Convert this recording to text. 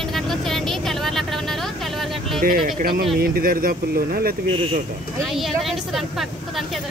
2 గంటలకు వచ్చారండి. తెల్లవారులు అక్కడ ఉన్నారు. తెల్లవారు గంటలు అంటే ఎక్కడమ్మా, మీ ఇంటి దరిదాపుల్లోనా లేకపోతే వేరే చోట? పక్క.